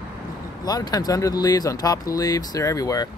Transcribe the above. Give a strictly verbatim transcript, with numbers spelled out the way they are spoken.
A lot of times under the leaves, on top of the leaves, they're everywhere.